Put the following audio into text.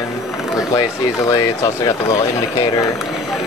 Replace easily. It's also got the little indicator.